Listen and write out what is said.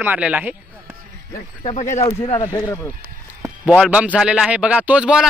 मारलेला आहे. Ball bump झालेला आहे. बघा, तोच बॉल.